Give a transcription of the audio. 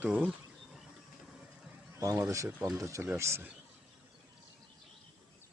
তো বাংলাদেশের প্রান্তে চলে আসছে।